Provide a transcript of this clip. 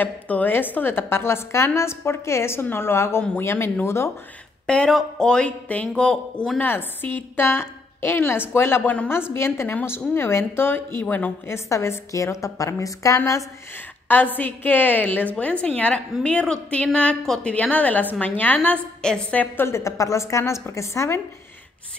Excepto esto de tapar las canas, porque eso no lo hago muy a menudo, pero hoy tengo una cita en la escuela. Bueno, más bien tenemos un evento y bueno, esta vez quiero tapar mis canas. Así que les voy a enseñar mi rutina cotidiana de las mañanas, excepto el de tapar las canas, porque saben,